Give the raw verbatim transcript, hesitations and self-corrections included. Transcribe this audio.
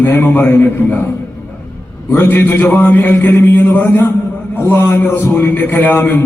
നിയമം പറയാൻ പറ്റില്ല. ഉഅ്തീതു ജവാമി അൽ കലിമി എന്ന് പറഞ്ഞ അള്ളാഹിന്റെ റസൂലിന്റെ കലാമും.